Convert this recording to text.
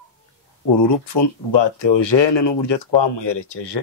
Uru rupfu rwa Theogene n'uburyo twamuherekeje.